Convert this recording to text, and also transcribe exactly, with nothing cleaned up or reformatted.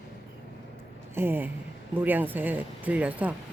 예, 무량사에 들려서.